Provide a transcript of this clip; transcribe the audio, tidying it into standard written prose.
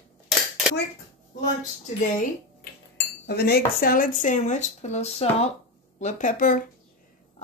Quick lunch today of an egg salad sandwich. Put a little salt, a little pepper.